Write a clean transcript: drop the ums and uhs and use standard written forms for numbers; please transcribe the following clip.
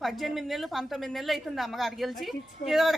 18 నెలలు 19 నెలలు అవుతుంది అమ్మగారు గెలిచి. ఏదో.